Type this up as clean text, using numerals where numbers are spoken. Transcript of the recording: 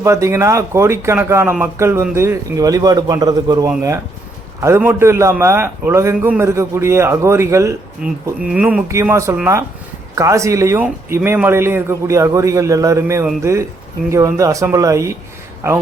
பார்த்திங்கன்னா கோடிக்கணக்கான மக்கள் வந்து இங்கே வழிபாடு பண்ணுறதுக்கு வருவாங்க. அது மட்டும் இல்லாமல் உலகெங்கும் இருக்கக்கூடிய அகோரிகள், இன்னும் முக்கியமாக சொன்னால் காசிலையும் இமயமலையிலையும் இருக்கக்கூடிய அகோரிகள் எல்லாருமே வந்து இங்கே வந்து அசம்பிள் ஆகி அவங்க.